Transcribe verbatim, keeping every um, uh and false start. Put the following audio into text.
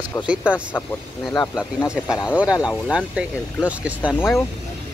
Cositas, a poner la platina separadora, la volante, el clutch que está nuevo.